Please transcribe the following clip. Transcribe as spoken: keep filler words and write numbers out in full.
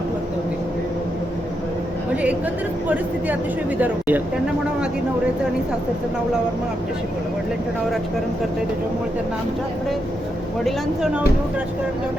वर्तवते. म्हणजे एकंदरीत परिस्थिती अतिशय विदारक. त्यांना म्हणावं आधी नवऱ्याचं आणि सासरचं नाव लावा, मग आमच्याशी बोला. वडिलांच्या नावावर राजकारण करताय, त्याच्यामुळे त्यांना आमच्याकडे वडिलांचं नाव घेऊन राजकारण करण्या.